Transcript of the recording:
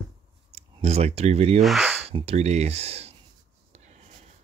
There's like 3 videos in 3 days.